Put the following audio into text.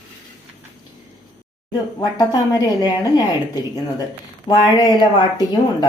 ഇത് വട്ടത്താമര ഇലയാണ് ഞാൻ എടുത്തിരിക്കുന്നത്. വാഴയില വാട്ടിയും ഉണ്ടാക്കും.